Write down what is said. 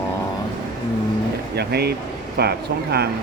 อืม อยากให้ฝากช่องทาง